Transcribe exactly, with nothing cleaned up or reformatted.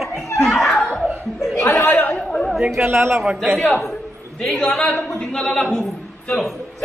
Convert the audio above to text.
आजा आजा आजा जिंगा लाला भग जल्दी आओ, यही गाना है तुमको, जिंगा लाला हू हू। चलो।